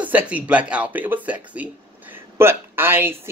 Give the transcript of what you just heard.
A sexy black outfit. It was sexy. But I ain't see.